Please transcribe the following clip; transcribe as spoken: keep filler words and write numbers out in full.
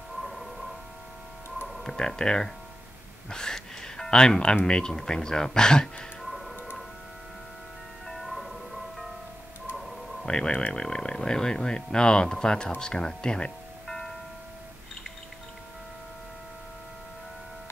Put that there. I'm, I'm making things up. Wait, wait, wait, wait, wait, wait, wait, wait, wait. No, the flat top's gonna, damn it.